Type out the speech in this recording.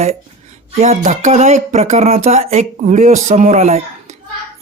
या धक्कादायक प्रकरणाचा एक व्हिडिओ समोर आलाय.